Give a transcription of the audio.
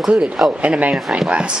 Included. Oh, and a magnifying glass.